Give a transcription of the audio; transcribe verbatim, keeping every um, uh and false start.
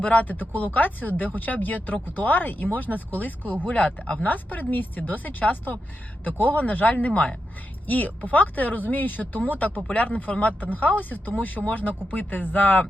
Обирати таку локацію, де хоча б є тротуари і можна з колискою гуляти. А в нас в передмісті досить часто такого, на жаль, немає. І по факту я розумію, що тому так популярний формат таунхаусів, тому що можна купити за